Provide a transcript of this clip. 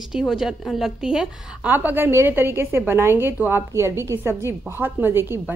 हो जा लगती है। आप अगर मेरे तरीके से बनाएंगे तो आपकी अरबी की सब्जी बहुत मज़े की बन।